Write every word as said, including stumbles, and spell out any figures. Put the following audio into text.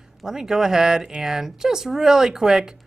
Let me go ahead and just really quick